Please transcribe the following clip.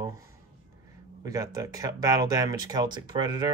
We got the Battle Damage Keltic Predator.